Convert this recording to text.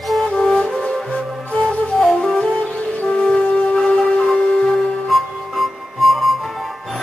(no speech)